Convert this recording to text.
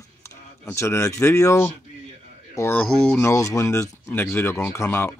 Until the next video, or who knows when this next video gonna come out.